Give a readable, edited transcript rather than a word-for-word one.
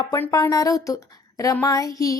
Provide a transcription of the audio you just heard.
आपण पाहणार आहोत रमा ही.